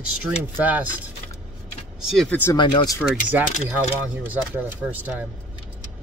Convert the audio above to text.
Extreme fast. See if it's in my notes for exactly how long he was up there the first time.